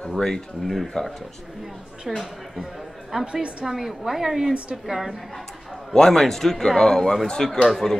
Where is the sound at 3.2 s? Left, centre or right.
Right.